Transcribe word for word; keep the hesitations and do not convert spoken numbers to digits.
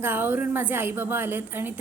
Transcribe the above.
गावावरून माझे आईबाबा आलेत आणि.